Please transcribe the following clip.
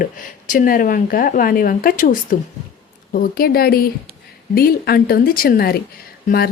చిన్నారి వంక వాని వంక చూస్తూ. Okay daddy, deal అంటుంది చిన్నారి.